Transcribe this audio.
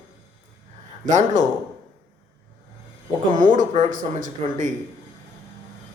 దాంట్లో ఒక 3 ప్రొడక్ట్స్ సంబంధించినటువంటి.